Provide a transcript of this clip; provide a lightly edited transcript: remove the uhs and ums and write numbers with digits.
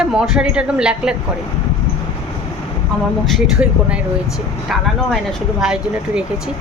মশারিটা একদম lack lack করে। আমার মশারিটা ওই কোনায় রয়েছে, টানানো হয় না, শুধু ভাইয়ের জন্য একটু রেখেছি।